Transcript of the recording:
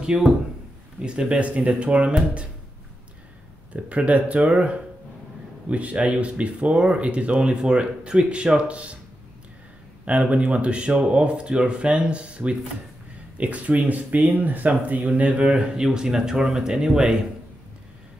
Q is the best in the tournament. The Predator, which I used before, it is only for trick shots and when you want to show off to your friends with extreme spin, something you never use in a tournament anyway.